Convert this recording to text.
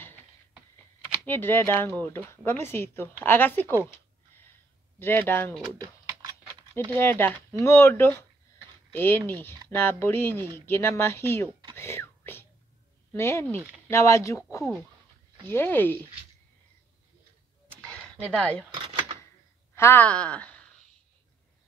Niĩ ndĩrenda ng'ũndũ. Ngomi citũ, agacikũ, ndĩrenda ng'ũndũ. Nĩ ndĩrenda ng'ũndũ. Ĩni, na mbũri nyingĩ na mahiũ. Nĩni, na wajukuu. Yay. Nĩ thayũ. Ha.